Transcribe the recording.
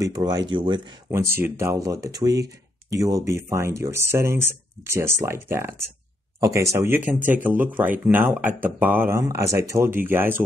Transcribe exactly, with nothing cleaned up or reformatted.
Provide you with once you download the tweak. You will be find your settings just like that. Okay, so you can take a look right now at the bottom. As I told you guys,